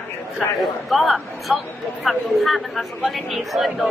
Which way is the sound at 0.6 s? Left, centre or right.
Centre.